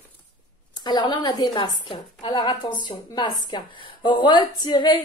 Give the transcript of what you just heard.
Alors là, on a des masques. Alors attention, masques. Retirez.